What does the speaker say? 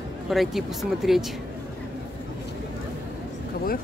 Пройти посмотреть. Кого я